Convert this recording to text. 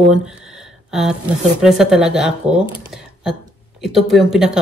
At nasurpresa talaga ako. At ito po yung pinaka